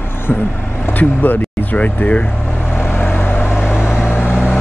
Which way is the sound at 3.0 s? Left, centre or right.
Left.